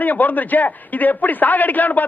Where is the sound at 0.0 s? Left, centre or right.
Left.